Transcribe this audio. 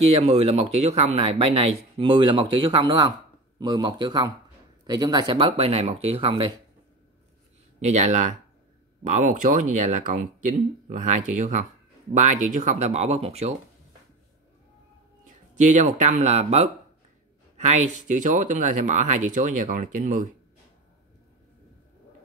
Chia cho 10 là một chữ số 0 này, bên này 10 là một chữ số 0 đúng không? 10 một chữ 0. Thì chúng ta sẽ bớt bên này một chữ số 0 đi. Như vậy là bỏ một số, như vậy là còn 9 và 2 chữ số 0. 3 chữ số 0 ta bỏ bớt một số. Chia cho 100 là bớt hai chữ số, chúng ta sẽ bỏ hai chữ số, giờ còn là 90.